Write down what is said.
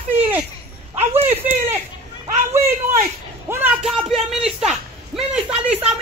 Feel it. And we feel it. And we know it. We not copy a minister. Minister this and